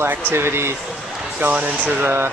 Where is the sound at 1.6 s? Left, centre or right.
Right.